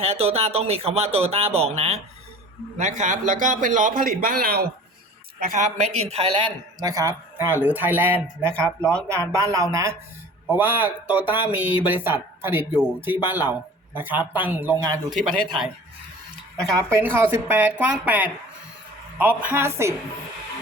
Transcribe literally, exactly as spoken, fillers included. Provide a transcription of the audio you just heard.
ท้โตโยต้าต้องมีคำว่าโตโยต้าบอกนะ นะครับ แล้วก็เป็นล้อผลิตบ้านเรา นะครับ Made in Thailand นะครับอ่าหรือ Thailand นะครับล้องานบ้านเรานะ เพราะว่าโตโยต้ามีบริษัทผลิตอยู่ที่บ้านเรานะครับ ตั้งโรงงานอยู่ที่ประเทศไทย นะครับ เป็นขอบ สิบแปด กว้าง แปด ออฟ ห้าสิบ